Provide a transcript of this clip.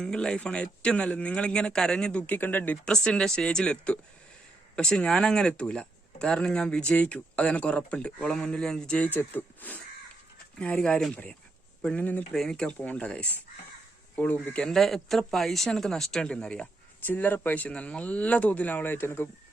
Single ലൈഫാണ് ഏറ്റവും നല്ലത്. നിങ്ങളിങ്ങനെ കരഞ്ഞ് ദുഃഖിക്കേണ്ട ഡിപ്രഷന്റെ സ്റ്റേജിലെത്തും. പക്ഷെ ഞാൻ അങ്ങനെ എത്തൂല. കാരണം ഞാൻ വിജയിക്കും, അതെനിക്ക് ഉറപ്പുണ്ട്. ഓളെ മുന്നിൽ ഞാൻ വിജയിച്ചെത്തും. ഞാനൊരു കാര്യം പറയാം, പെണ്ണിനൊന്നും പ്രേമിക്കാൻ പോകണ്ട ഗൈസ്. ഓള് മുമ്പിക്ക് എന്റെ എത്ര പൈസ എനിക്ക് നഷ്ടമുണ്ടെന്നറിയാം. ചില്ലറ പൈസ എന്നല്ല, നല്ല തോതിൽ അവളായിട്ട് എനിക്ക്.